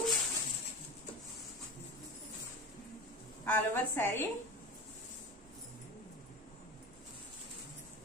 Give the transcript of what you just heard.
All over sari.